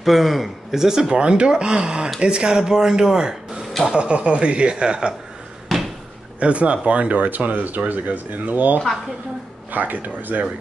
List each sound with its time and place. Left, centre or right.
0.0 s speech: centre
5.7 s a sound: centre
6.4 s speech: right